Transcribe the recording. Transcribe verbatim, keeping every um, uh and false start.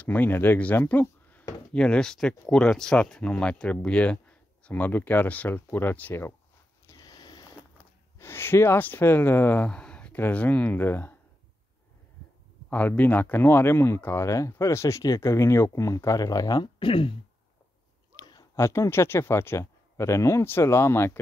Mâine, de exemplu, el este curățat, nu mai trebuie să mă duc chiar să-l curăț eu. Și astfel, crezând albina că nu are mâncare, fără să știe că vin eu cu mâncare la ea, atunci ce face? Renunță la mai